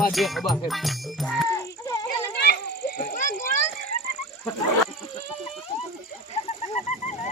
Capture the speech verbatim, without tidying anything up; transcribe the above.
દે હબા.